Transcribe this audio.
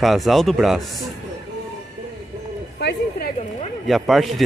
Casal do Brás. Faz entrega no ônibus? E a parte de